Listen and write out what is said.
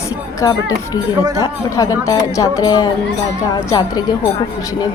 ಸಿಕ್ಕಾಬಟ್ಟೆ ಫ್ರೀ ಇರುತ್ತೆ. ಬಟ್ ಹಾಗಂತ ಜಾತ್ರೆ ಅಂದಾಗ ಜಾತ್ರೆಗೆ ಹೋಗೋ ಖುಷಿನೇ.